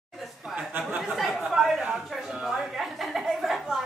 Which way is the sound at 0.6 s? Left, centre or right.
Centre.